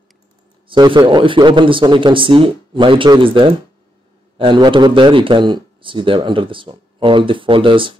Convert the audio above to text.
So if you open this one, you can see MyDrive is there, and whatever there you can see there under this one, all the folders.